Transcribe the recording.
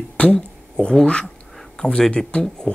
Poux rouges. Quand vous avez des poux